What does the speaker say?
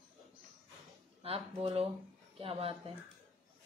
आप बोलो, क्या बात है?